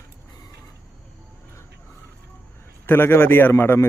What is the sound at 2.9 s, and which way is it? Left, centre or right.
Speech, left.